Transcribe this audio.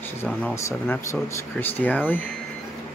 She's on all 7 episodes. Kirstie Alley.